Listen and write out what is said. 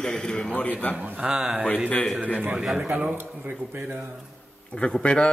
Que tiene memoria y tal. pues Ah, el hilo este de memoria. Darle calor recupera. Recupera.